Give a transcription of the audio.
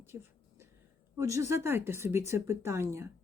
Отже, задайте собі це питання.